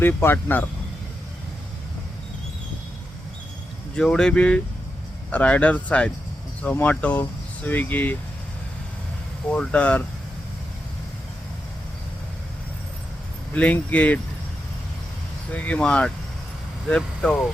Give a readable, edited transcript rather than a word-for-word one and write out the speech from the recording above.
Partner जेवढे बी riders आहेत, Zomato, Swiggy, Porter, Blinkit, Swiggy Mart, Zepto.